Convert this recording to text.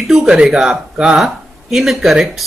2 करेगा आपका इनकरेक्ट।